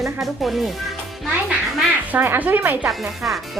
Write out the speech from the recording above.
นะคะทุกคนนี่ ไม้หนามาก ใช่อ่ะช่วยพี่ใหม่จับหน่อยค่ะ